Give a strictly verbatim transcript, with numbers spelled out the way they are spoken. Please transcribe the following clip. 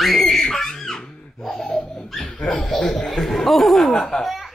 Oh.